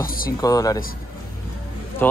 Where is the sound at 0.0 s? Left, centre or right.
Left.